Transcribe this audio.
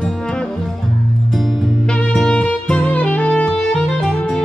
(no speech)